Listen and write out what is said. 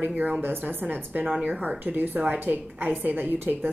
Your own business and it's been on your heart to do so, I say that you take this.